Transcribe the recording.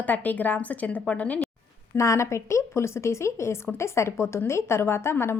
30 grams చింతపండుని నానబెట్టి పులుసు తీసి వేసుకుంటే సరిపోతుంది. తరువాత మనం